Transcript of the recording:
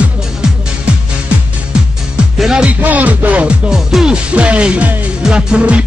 Te la ricordo, tu sei la